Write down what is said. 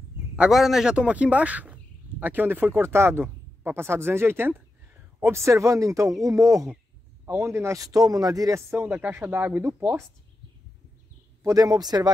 Agora nós já estamos aqui embaixo, aqui onde foi cortado para passar 280. Observando então o morro, aonde nós estamos na direção da caixa d'água e do poste. Podemos observar